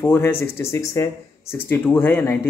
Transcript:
है, 66 है, 62 है या 90।